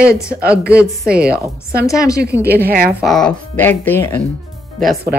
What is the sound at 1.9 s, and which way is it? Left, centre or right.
Speech, centre.